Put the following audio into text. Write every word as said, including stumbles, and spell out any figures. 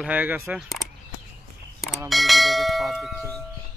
হয়ে গেছে, আমরা মুরগিদেরকে খাবার দিচ্ছি।